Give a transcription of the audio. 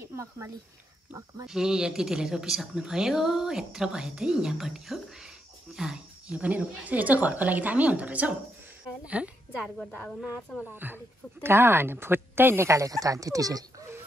मखमली मखमली। ए, यो दिदीले रोपिसक्नु भयो, यत्रो भयो त यहाँपट्टि हो। यो पनि रोप्नु, यो चाहिँ घरको लागि दामी हुँदो रहेछ हौ। झार गर्दा अब मार्छ मलाई हातले। कहाँ होइन, फुत्तै निकालेको त अन्त त्यसरी।